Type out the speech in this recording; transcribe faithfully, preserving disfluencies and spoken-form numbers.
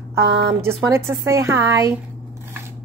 Um, just wanted to say hi.